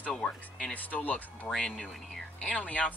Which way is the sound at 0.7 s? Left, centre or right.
Left.